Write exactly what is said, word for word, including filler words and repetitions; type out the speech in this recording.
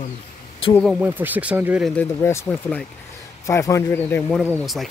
Two of them went for six hundred, and then the rest went for like five hundred, and then one of them was like